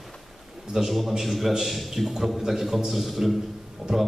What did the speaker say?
Zdarzyło nam się już grać kilkukrotnie taki koncert, w którym oprawa